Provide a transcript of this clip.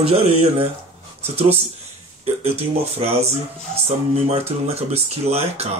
De areia, né? Você trouxe. Eu tenho uma frase que está me martelando na cabeça que lá é cá.